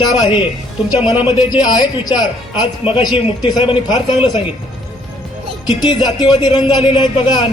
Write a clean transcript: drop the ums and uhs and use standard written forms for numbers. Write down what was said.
आहे, तुमच्या मनामध्ये जे आहेत विचार, आज मगाशी मुफ्ती साहेबांनी फार चांगलं सांगितलं, किती जातीवादी रंग आलेले आहेत बघा.